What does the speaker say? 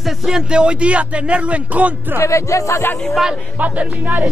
Se siente hoy día tenerlo en contra. ¡Qué belleza de animal va a terminar en